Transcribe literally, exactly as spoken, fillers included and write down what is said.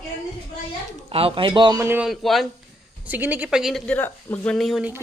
Aw, kay ba man ni magkuan. Sige Niki, pag-init dira, magmaniho Niki.